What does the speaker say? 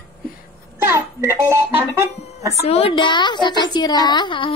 Sudah, Kakak Cira.